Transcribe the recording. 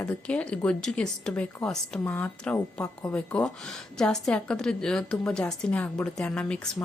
ಅದಕ್ಕೆ ಗೊಜ್ಜಿಗೆ ಎಷ್ಟು ಬೇಕೋ ಅಷ್ಟು ಮಾತ್ರ ಉಪ್ಪು ಹಾಕ್ಕೋಬೇಕು. ಜಾಸ್ತಿ ಹಾಕಿದ್ರೆ ತುಂಬ ಜಾಸ್ತಿನೇ ಆಗ್ಬಿಡುತ್ತೆ ಅನ್ನ ಮಿಕ್ಸ್.